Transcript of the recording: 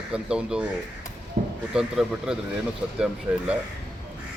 ಅಂತ ಒಂದು ಕುತಂತ್ರ ಬಿಟ್ಟರೆ ಇದರಲ್ಲಿ ಏನೂ ಸತ್ಯಾಂಶ ಇಲ್ಲ.